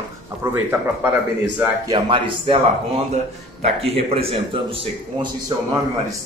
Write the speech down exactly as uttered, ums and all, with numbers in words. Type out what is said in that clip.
Aproveitar para parabenizar aqui a Maristela Ronda, está aqui representando o Seconci. Em seu nome, Maristela.